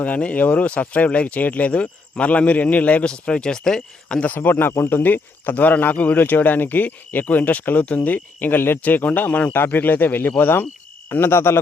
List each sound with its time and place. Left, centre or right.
0.0 s speech: centre
4.4 s speech: left